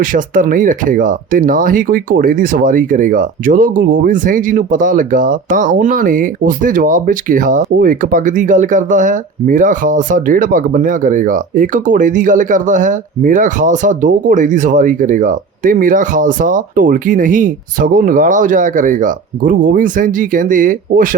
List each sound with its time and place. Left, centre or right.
0.0 s speech: right